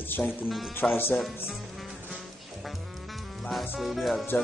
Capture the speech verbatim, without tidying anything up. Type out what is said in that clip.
Strengthen the triceps. Lastly, we have Jeff.